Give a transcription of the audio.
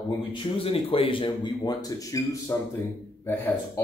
When we choose an equation, we want to choose something that has